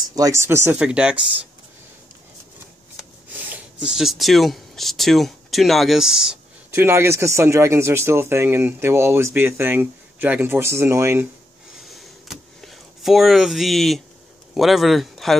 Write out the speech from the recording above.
Like, specific decks. It's just two Nagas. Two Nagas because Sun Dragons are still a thing, and they will always be a thing. Dragon Force is annoying. Four of the, whatever, how